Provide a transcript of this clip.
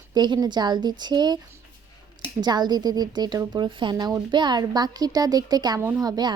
তো এখানে জাল দিচ্ছে, জাল দিতে দিতে এটার উপরে ফেনা উঠবে। আর বাকিটা দেখতে কেমন হবে।